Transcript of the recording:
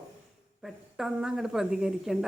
പെട്ടെന്ന് അങ്ങോട്ട് പ്രതികരിക്കേണ്ട.